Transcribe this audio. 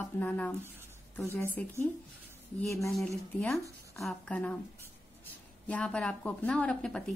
अपना नाम। तो जैसे कि ये मैंने लिख दिया आपका नाम। यहाँ पर आपको अपना और अपने पति।